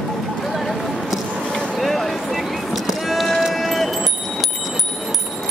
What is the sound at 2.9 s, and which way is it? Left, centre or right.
Run, centre.